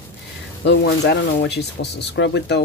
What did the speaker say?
Little ones, I don't know what you're supposed to scrub with those.